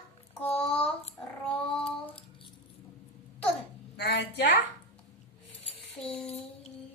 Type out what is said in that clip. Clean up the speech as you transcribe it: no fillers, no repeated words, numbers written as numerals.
Korotun. Gajah.